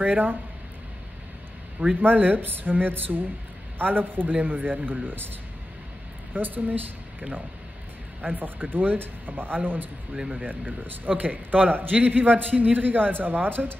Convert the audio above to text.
Trader, read my lips, hör mir zu, alle Probleme werden gelöst. Hörst du mich? Genau. Einfach Geduld, aber alle unsere Probleme werden gelöst. Okay, Dollar. GDP war niedriger als erwartet.